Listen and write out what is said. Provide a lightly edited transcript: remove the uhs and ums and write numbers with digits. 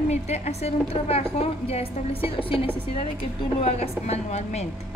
Permite hacer un trabajo ya establecido sin necesidad de que tú lo hagas manualmente.